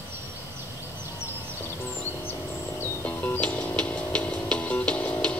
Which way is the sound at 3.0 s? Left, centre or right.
Centre.